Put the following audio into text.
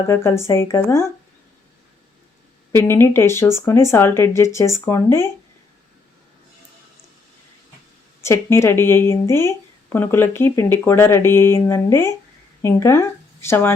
బాగా కలిసాయి కదా. పిండిని టేస్ట్ చూసుకొని సాల్ట్ అడ్జస్ట్ చేసుకోండి. చట్నీ రెడీ అయ్యింది. పునుకులకి పిండి కూడా రెడీ అయ్యిందండి. ఇంకా స్టవ్.